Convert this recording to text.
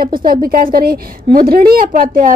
पुस्तक विकास गरी मुद्रणीय।